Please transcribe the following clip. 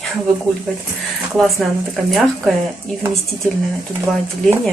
Выгуливать. Классная, она такая мягкая и вместительная. Тут два отделения.